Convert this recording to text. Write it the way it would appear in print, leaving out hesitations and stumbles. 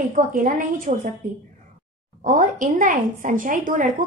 को अकेला नहीं छोड़ सकती। और इन the end sunshine दो लड़कों।